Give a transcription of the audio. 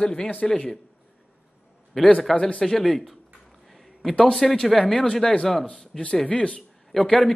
Ele venha a se eleger. Beleza? Caso ele seja eleito. Então, se ele tiver menos de 10 anos de serviço, eu quero me